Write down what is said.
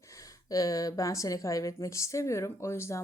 Ben seni kaybetmek istemiyorum. O yüzden.